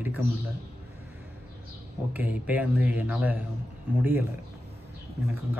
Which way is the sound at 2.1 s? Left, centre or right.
Centre.